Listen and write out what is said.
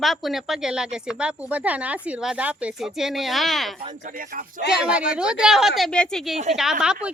બાપુને પગે લાગે છે, બાપુ બધાના આશીર્વાદ આપે છે જેને. હા, જે અમારી રુદ્રા હોતે બેસી ગઈ છે કે આ બાપુ.